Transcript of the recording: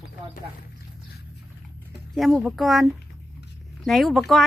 เตรียมอุปกรณ์ ไหนอุปกรณ์